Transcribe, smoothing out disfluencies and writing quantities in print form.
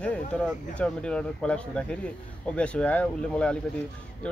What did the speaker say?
तर बिचमा middle order collapse हुँदाखेरि अभ्यास आयो, उसले मलाई अलिकति।